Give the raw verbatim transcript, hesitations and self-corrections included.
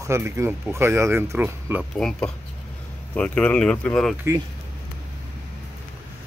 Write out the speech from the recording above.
El líquido empuja allá adentro la pompa. Entonces hay que ver el nivel primero aquí.